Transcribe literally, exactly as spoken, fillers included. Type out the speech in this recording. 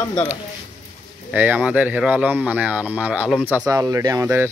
এই আমাদের হিরো আলম, মানে আমার আলম চাচা অলরেডি আমাদের।